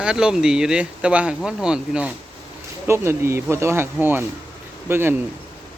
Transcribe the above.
ดลมดีอยู่เด้แต่ว่าหักฮ้อนๆพี่น้อง ลมน่ะดีพอแต่ว่าหักฮ้อน เบิ่งอัน